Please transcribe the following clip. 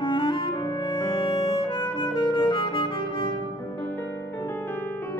(no speech)